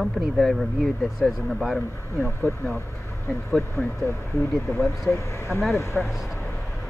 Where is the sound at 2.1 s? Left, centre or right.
Left.